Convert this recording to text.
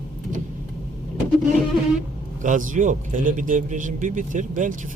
Gaz yok. Hele bir debriyajın bir bitir. Belki.